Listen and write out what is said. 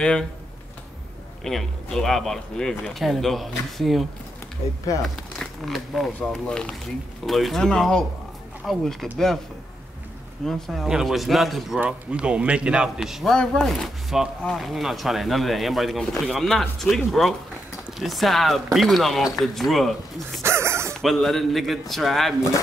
Feel me? I got little eyeball from you if you got Cannonball, you see him? Hey, Pap, I'm the boss. I love you, G. I love you too, bro. And I hope, I wish the best for you. You know what I'm saying? You gotta wish nothing, bro. We gonna make it out this shit. Right, right. Fuck. I'm not trying to have none of that. Everybody think I'm tweaking. I'm not tweaking, bro. This how I be when I'm off the drug. But let a nigga try me.